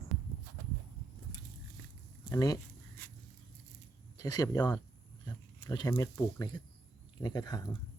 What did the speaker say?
อันนี้ ใช้เสียบยอดครับเราใช้เม็ดปลูกในกระถาง